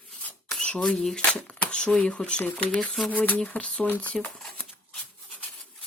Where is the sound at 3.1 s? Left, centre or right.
Left.